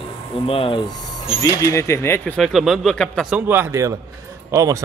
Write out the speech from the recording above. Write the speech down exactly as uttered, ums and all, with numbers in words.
Umas vídeos na internet, pessoal reclamando da captação do ar dela. Ó, moçada.